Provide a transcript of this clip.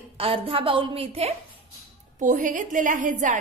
अर्धा बाउल मी इथे पोहे घेतलेले आहेत जाडे.